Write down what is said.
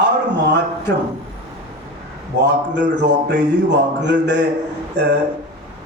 ആ ഒരു മാറ്റം, വാക്കുകളുടെ ഷോർട്ടേജ്, വാക്കുകളുടെ.